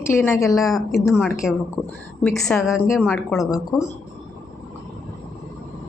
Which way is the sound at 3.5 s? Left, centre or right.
Centre.